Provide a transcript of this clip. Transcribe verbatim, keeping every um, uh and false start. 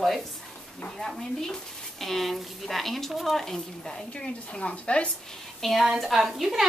Envelopes. Give you that, Wendy, and give you that, Angela, and give you that, Adrian. Just hang on to those. And um, you can